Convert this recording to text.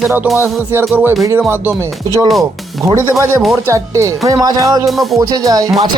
সেটাও তোমাদের সাথে শেয়ার করবো এই ভিডিওর মাধ্যমে। তো চলো, ঘড়িতে বাজে ভোর 4টে, আমি মাছ আনার জন্য পৌঁছে যাই। মাছের।